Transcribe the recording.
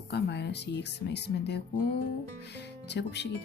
마이너스 2x만 있으면 되고 제곱식이.